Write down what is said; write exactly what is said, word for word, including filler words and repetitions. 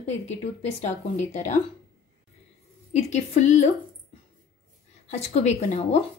ಇದಕ್ಕೆ ಟೂತ್ಪೇಸ್ಟ್ ಹಾಕೊಂಡು ಈ ಥರ ಇದಕ್ಕೆ ಫುಲ್ಲು ಹಚ್ಕೋಬೇಕು ನಾವು.